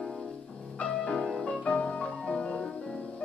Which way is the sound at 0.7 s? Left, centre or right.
Left.